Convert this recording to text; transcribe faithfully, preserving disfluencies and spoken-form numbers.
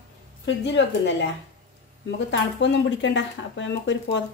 ഫ്രിഡ്ജിൽ വെക്കുന്നല്ലേ, നമുക്ക് തണുപ്പൊന്നും പിടിക്കണ്ട. അപ്പോൾ നമുക്കൊരു.